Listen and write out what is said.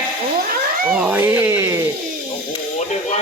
โอ้ย โอ้โหนึกว่า